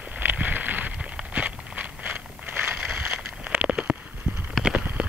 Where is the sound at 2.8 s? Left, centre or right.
Centre.